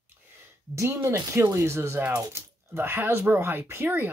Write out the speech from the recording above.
Demon Achilles is out. The Hasbro Hyperion.